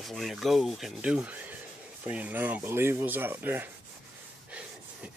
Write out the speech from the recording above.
On your goal can do for your non-believers out there.